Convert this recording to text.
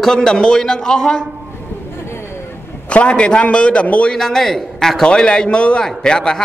ឃឹមតែមួយហ្នឹងអស់ហ៎។ ខ្លះគេថាមើលតែមួយហ្នឹងឯង អាក្រោយលែងមើលហើយ ប្រាប់ឲ្យ។